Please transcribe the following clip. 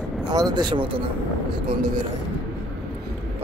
আমাদের দেশের মতো না যে গন্ধ বের হয়।